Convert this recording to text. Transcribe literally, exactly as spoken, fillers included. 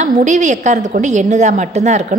முடிவு எக்காரணத்து கொண்டு என்னதான் மட்டும்தான் இருக்கணும்.